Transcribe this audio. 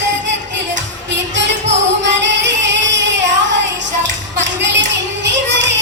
തീർത്തൊരു പൂമലരേ Ayisha മംഗളി മിന്നിവരേ.